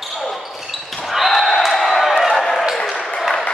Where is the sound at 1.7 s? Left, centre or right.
Centre.